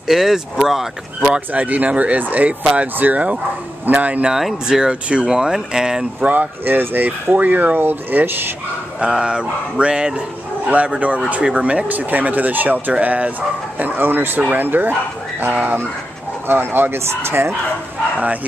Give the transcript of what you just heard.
Is Brock. Brock's ID number is 85099021, and Brock is a 4-year-old-ish red Labrador Retriever mix who came into the shelter as an owner surrender on August 10th. He